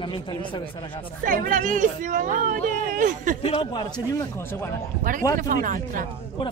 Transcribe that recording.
Mentalista questa ragazza. Sei bravissimo, amore! Però guarda, c'è di una cosa, guarda. Guarda che te ne fa un'altra. Ora.